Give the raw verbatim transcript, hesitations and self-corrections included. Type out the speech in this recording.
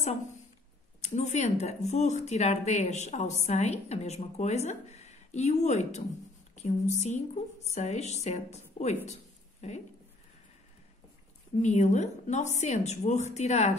noventa, vou retirar dez ao cem, a mesma coisa, e o oito, aqui um, cinco, seis, sete, oito. Okay? mil novecentos, vou retirar